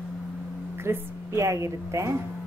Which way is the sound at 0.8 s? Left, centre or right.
Right.